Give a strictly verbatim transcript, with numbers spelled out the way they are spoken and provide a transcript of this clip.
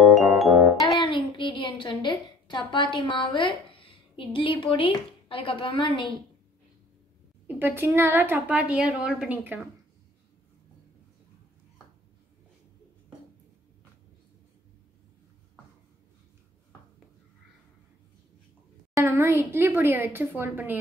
தேவையான இன்க்ரீடியன்ட்ஸ் வந்து சப்பாத்தி மாவு, இட்லி பொடி, அதுக்கப்புறமா நெய். இப்போ சின்னதாக சப்பாத்தியை ரோல் பண்ணிக்கணும். நம்ம இட்லி பொடியை வச்சு ஃபோல்ட் பண்ணி.